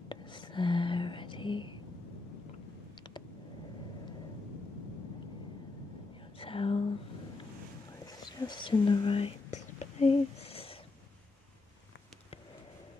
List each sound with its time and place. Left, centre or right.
0.1 s whispering: centre
6.3 s a sound: left
8.1 s whispering: centre